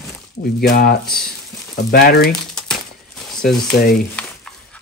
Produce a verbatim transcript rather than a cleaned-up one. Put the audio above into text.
We've got a battery. It says it's a